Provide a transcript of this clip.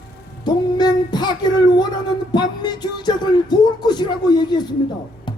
동맹 파괴를 원하는 반미주의자들을 도울 것이라고 얘기했습니다.